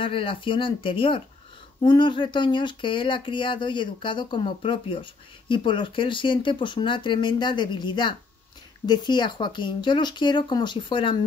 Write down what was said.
Relación anterior, unos retoños que él ha criado y educado como propios y por los que él siente pues una tremenda debilidad. Decía Joaquín: yo los quiero como si fueran.